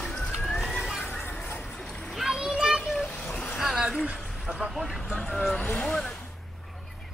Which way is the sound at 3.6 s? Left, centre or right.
Centre.